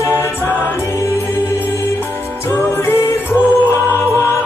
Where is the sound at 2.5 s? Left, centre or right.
Left.